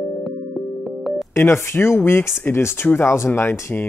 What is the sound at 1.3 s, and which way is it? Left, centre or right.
Speech, left.